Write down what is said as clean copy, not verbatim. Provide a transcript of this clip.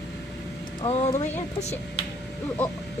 All the way in, push it. Ooh, oh.